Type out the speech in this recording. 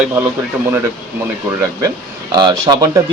ভালো করে এটা মনে করে রাখবেন। আর সাবানটা।